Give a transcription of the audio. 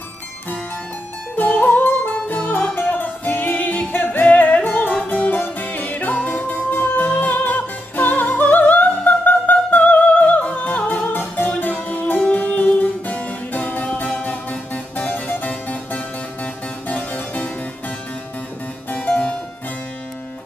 Domandate a fi che vero ognun dirà. Ognun dirà.